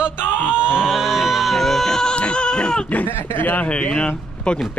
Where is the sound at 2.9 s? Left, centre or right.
Left.